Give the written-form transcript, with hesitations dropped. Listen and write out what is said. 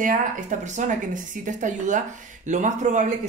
Esta persona que necesita esta ayuda, lo más probable que